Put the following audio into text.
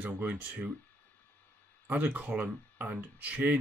I'm going to add a column and change.